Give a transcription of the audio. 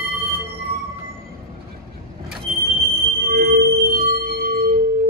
(no speech)